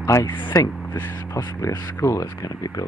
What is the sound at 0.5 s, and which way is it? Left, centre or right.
Speech, left.